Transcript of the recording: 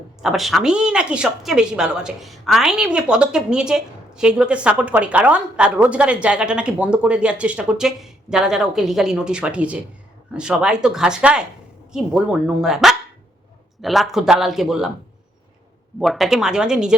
আবার স্বামী নাকি সবচেয়ে বেশি ভালোবাসে। আইনি যে পদক্ষেপ নিয়েছে সেইগুলোকে সাপোর্ট করে, কারণ তার রোজগারের জায়গাটা নাকি বন্ধ করে দেওয়ার চেষ্টা করছে যারা যারা ওকে লিগালি নোটিশ পাঠিয়েছে। সবাই তো ঘাস খায়, কি বলবো, নোংরা বা লাতখোর দালালকে বললাম। বরটাকে মাঝে মাঝে নিজের।